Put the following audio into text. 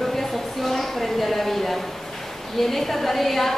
Propias opciones frente a la vida. Y en esta tarea